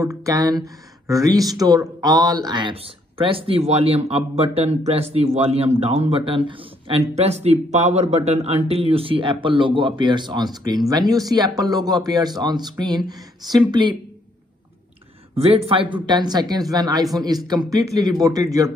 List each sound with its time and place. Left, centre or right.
0.0 s speech: centre
15.3 s speech: right